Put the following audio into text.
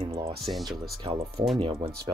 In Los Angeles, California, when